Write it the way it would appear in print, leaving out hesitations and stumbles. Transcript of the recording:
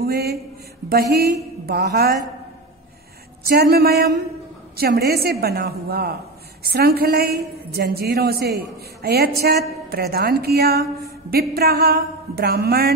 हुए, बही बाहर, चर्ममयम चमड़े से बना हुआ, श्रृंखलई जंजीरों से, अयच्छत प्रदान किया, विप्रहा ब्राह्मण।